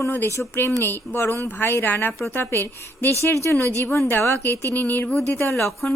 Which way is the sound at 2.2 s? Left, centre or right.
Left.